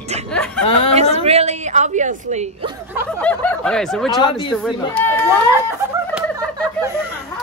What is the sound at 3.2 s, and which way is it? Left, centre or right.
Speech, centre.